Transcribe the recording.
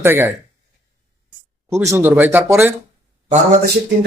টাকায়। খুবই সুন্দর ভাই। তারপরে? বাংলাদেশের তিনটা।